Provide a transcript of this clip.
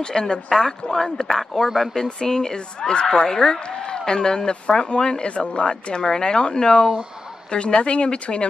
And the back one, the back orb I've been seeing is brighter, and then the front one is a lot dimmer. And I don't know, there's nothing in between them.